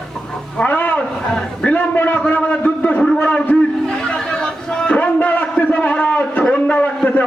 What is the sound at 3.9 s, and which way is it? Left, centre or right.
Chatter, centre.